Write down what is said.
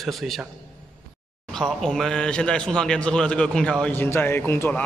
测试一下。好，我们现在送上电之后呢，这个空调已经在工作了。